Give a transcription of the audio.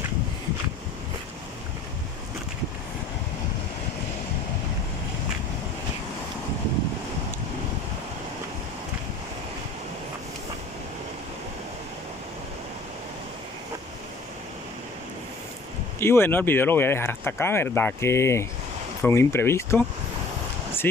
Y bueno, el video lo voy a dejar hasta acá, ¿verdad? Que fue un imprevisto. Sí.